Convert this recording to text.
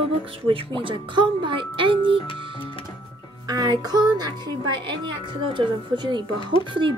Robux, which means I can't buy any. I can't actually buy any axolotls, unfortunately, but hopefully.